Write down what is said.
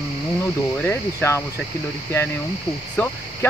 Un odore, diciamo, c'è chi lo ritiene un puzzo, che